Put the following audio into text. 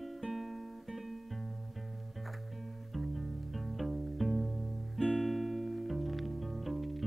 (no speech)